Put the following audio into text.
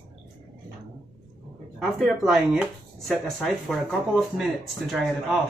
After applying it, set aside for a couple of minutes to dry it off.